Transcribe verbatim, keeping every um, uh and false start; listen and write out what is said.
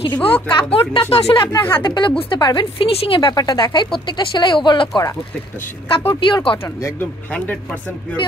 দিব। কাপড়টা তো আসলে আপনার হাতে পেলে বুঝতে পারবেন, ফিনিশিং এর ব্যাপারটা দেখাই। প্রত্যেকটা সেলাই ওভারলক করা, প্রত্যেকটা সেলাই, কাপড় পিওর কটন, একদম hundred percent pure.